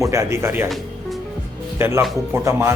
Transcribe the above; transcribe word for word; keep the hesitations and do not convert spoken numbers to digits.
मोठे अधिकारी आहेत. त्यांना खूप मोठा मान.